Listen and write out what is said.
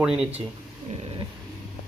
পরিয়ে নিচ্ছি।